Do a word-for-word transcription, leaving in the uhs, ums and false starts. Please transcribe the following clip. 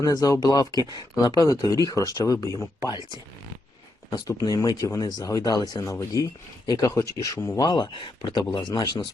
Не за облавки, то, напевно, той ріг розчавив би йому пальці. Наступної миті вони загойдалися на воді, яка хоч і шумувала, проте була значно.